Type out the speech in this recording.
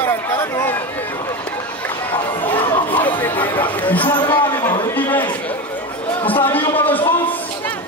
Cara novo. João Carlos, aqui vem. Gustavinho para 2 pontos.